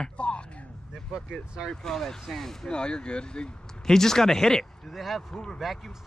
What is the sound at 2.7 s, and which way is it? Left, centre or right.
Speech, left.